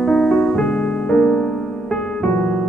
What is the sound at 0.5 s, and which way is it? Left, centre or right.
Music, centre.